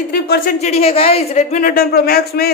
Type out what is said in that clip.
3% चढ़ी है guys Redmi Note 9 Pro Max में।